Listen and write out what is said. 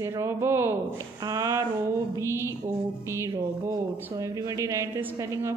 A robot. R-O-B-O-T, robot. So everybody write the spelling of